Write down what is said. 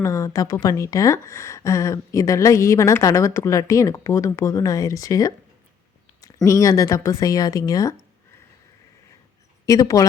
நான் தப்பு பண்ணிட்டேன். இதெல்லாம் ஈவனாக தடவத்துக்குள்ளாட்டி எனக்கு போதும் போதும்னு ஆயிடுச்சு. நீங்கள் அந்த தப்பு செய்யாதீங்க. இது போல்.